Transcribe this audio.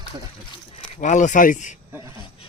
ভালো সাইজ।